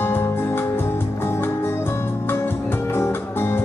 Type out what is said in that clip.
(no speech)